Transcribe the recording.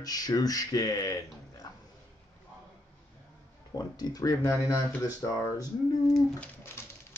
Nichushkin. 23 of 99 for the Stars. Luke.